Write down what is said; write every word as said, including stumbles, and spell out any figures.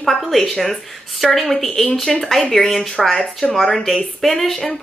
Populations, starting with the ancient Iberian tribes to modern-day Spanish and